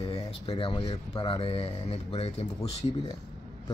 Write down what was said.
Speriamo di recuperare nel più breve tempo possibile.